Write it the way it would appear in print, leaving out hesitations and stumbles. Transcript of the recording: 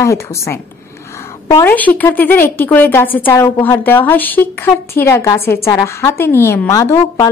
জাহেদ হোসেন। পরে শিক্ষার্থীদের একটি করে গাছের চারা উপহার দেওয়া হয়। শিক্ষার্থীরা গাছের চারা হাতে নিয়ে মাদক।